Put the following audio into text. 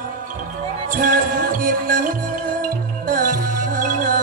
ฉันกินน้ำตา